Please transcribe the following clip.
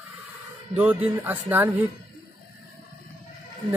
2 दिन स्नान भी।